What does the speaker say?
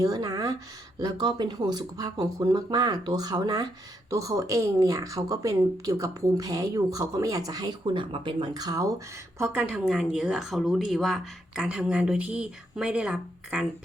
อะๆนะ แล้วก็เป็นห่วงสุขภาพของคุณมากๆ ตัวเขานะ ตัวเขาเองเนี่ยเขาก็เป็นเกี่ยวกับภูมิแพ้อยู่ เขาก็ไม่อยากจะให้คุณอะมาเป็นเหมือนเขา เพราะการทำงานเยอะอะเขารู้ดีว่าการทำงานโดยที่ไม่ได้รับการ